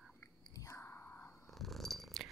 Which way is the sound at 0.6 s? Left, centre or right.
Left.